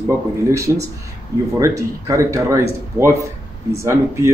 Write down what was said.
Zimbabwean elections. You've already characterized both the ZANU-PF.